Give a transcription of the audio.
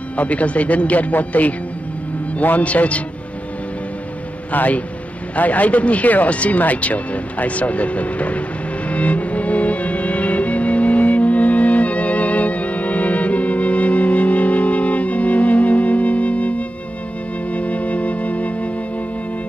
Or because they didn't get what they wanted. I didn't hear or see my children. I saw that little boy.